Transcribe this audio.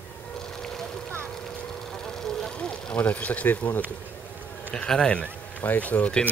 Άμα τα αφήσεις, ταξιδεύει μόνο του. Μια χαρά είναι. Πάει στο.